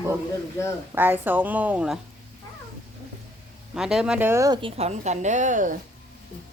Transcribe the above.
เด้อลูกเด้อ บ่าย 2 โมงละ มาเด้อ มาเด้อ กินข้าวนำกันเด้อ